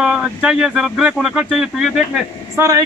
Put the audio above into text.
चाहिए, ज़रा ग्रे को नकल चाहिए तो ये देख लें सारा।